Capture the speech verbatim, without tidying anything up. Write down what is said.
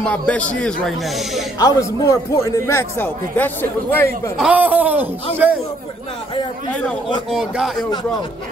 My best years right now. I was more important than Max out, because that shit was way better. Oh, shit. Nah, A R P. Hey, yo, on, on God, yo, bro.